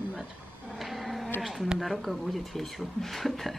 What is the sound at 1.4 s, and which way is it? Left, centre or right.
Speech, centre.